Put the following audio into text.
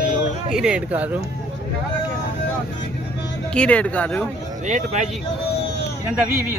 की रेट कर रहे हो? की रेट कर रहे हो? रेट भाई जी इन्हां 20 20।